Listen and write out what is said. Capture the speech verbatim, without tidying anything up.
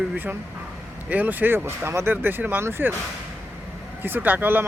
বিভীষণ। এই হলো সেই অবস্থা আমাদের দেশের মানুষের। কিছু টাকাওয়ালা।